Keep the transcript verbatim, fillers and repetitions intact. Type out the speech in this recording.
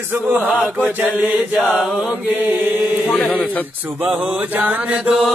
सुबह को चले जाऊंगे, सुबह हो जाने दो।